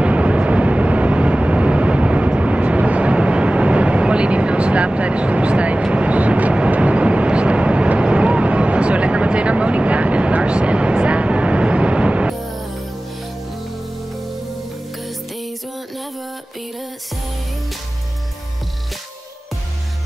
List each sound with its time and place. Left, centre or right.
0.0 s vehicle: right
12.4 s music: centre